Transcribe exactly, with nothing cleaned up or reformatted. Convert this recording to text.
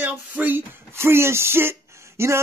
Free, free and shit. You know.